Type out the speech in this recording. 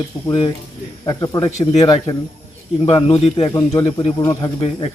পুকুরে একটা প্রোটেকশন দিয়ে রাখেন, কিংবা নদীতে এখন জলে পরিপূর্ণ থাকবে।